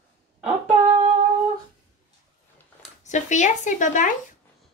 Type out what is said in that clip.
On part. Sophia, say bye-bye.